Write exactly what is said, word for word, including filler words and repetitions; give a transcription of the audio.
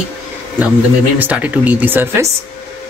Now the membrane started to leave the surface.